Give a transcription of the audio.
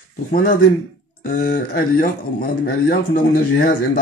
Donc مناظم آلية أو مناظم آلية، كنا قلنا جهاز عند.